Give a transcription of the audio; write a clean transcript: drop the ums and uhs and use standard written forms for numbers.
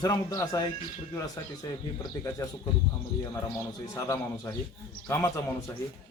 दुसरा मुद्दा असा आहे की पृथ्वीराज साठे साहेब हे प्रत्येकाच्या सुखदुःखामध्ये येणारा माणूस आहे, साधा माणूस आहे, कामाचा माणूस आहे.